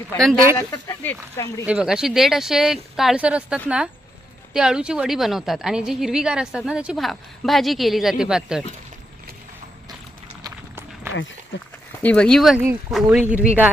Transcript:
कारण देठ असतात ना देठ, तांबडी. हे बघ, अशी देठ असे काळसर असतात ना, ते अळूची वडी बनवतात आणि जी हिरवीगार असतात ना, त्याची भाजी केली जाते पातळ. ही बघ, ही बघ, ही कोवळी हिरवीगार.